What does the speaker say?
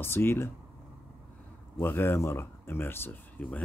أصيلة وغامرة، immersive. يبقى.